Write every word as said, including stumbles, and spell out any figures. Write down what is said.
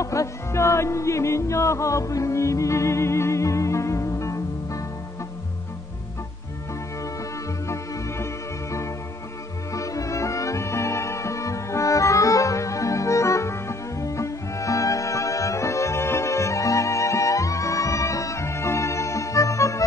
Прощанье меня обними.